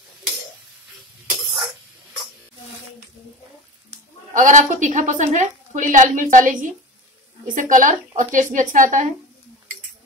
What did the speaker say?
अगर आपको तीखा पसंद है थोड़ी लाल मिर्च डाल लीजिए, इससे कलर और टेस्ट भी अच्छा आता है।